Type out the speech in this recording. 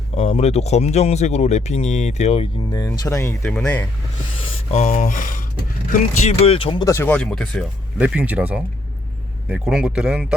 아무래도 검정색으로 wrapping이 되어 있는 차량이기 때문에 흠집을 전부 다 제거하지 못했어요. wrapping지라서. 네, 그런 것들은.